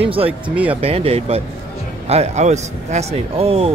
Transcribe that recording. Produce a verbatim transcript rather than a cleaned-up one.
Seems like to me a Band-Aid, but I, I was fascinated. Oh.